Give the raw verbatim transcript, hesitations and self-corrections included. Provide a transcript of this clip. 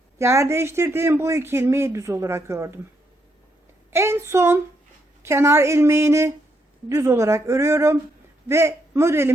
Yer değiştirdiğim bu iki ilmeği düz olarak ördüm. En son kenar ilmeğini düz olarak örüyorum ve modelimi